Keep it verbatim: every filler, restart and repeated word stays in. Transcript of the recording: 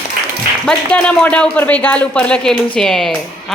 બધાના મોઢા ઉપર ભાઈ, ગાલ ઉપર લખેલું છે.